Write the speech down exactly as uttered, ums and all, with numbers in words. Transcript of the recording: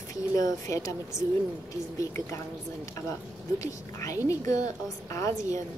Viele Väter mit Söhnen diesen Weg gegangen sind, aber wirklich einige aus Asien.